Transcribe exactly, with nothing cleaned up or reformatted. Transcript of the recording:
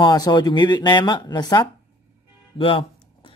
Hòa xã hội chủ nghĩa Việt Nam á, là sách, được không?